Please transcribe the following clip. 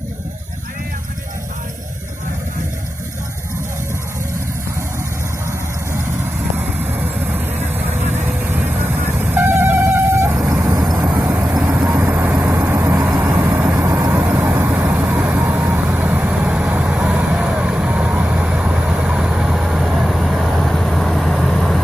(no speech)